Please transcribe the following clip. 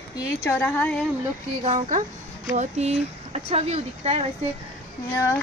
ये चौराहा है हम लोग के गांव का, बहुत ही अच्छा व्यू दिखता है वैसे।